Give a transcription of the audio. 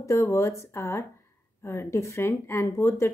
The words are different and both the